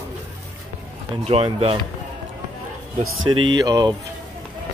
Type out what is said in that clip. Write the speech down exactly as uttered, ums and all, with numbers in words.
Enjoying the the city of.